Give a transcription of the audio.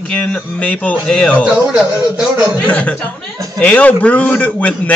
Maple Ale. Donut. There's a donut? Ale brewed with